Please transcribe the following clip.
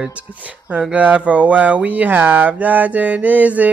I'm glad for what we have. That's an easy.